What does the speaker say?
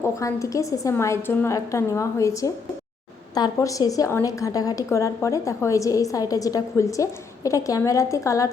ওখান থেকে শেষে মায়ের জন্য একটা নেওয়া হয়েছে। তারপর শেষে অনেক ঘাঁটাঘাঁটি করার পরে দেখো এই যে এই শাড়িটা যেটা খুলছে, এটা ক্যামেরাতে কালার।